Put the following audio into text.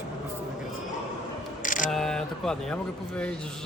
Po prostu wygrać. Dokładnie. Ja mogę powiedzieć,